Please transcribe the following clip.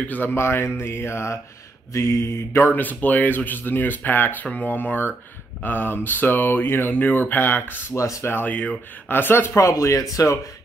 Because I'm buying the Darkness Ablaze, which is the newest packs from Walmart. So, you know, newer packs, less value. So that's probably it. So,